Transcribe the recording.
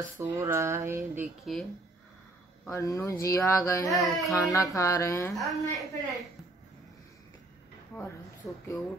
सो रहा है, देखिए। अन्नू जी आ गए हैं, वो खाना खा रहे हैं और हम सो के उठ।